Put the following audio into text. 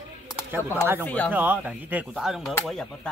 Saib kuv tus ab zoo nkawd thiab os, tam sim kuv tus ab zoo nkawd ua ib yam pas tas.